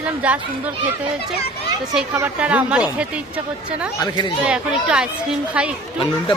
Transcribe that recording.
যা সুন্দর খেতে হয়েছে, তো সেই খাবারটা আর আমারই খেতে ইচ্ছা করছে না। আমি খেয়ে তো এখন একটু আইসক্রিম খাই একটু। নুনটা।